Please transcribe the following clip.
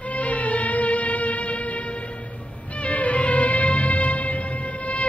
(no speech)